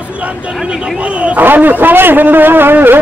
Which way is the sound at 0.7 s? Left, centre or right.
Right.